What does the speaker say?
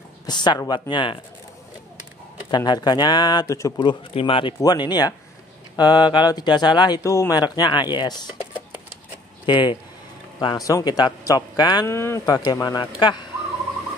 Besar wattnya. Dan harganya 75 ribuan ini ya. Kalau tidak salah itu mereknya AIS. Oke, langsung kita copkan bagaimanakah.